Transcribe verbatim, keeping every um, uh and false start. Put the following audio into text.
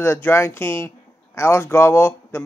The Giant King, Alice Gobble, the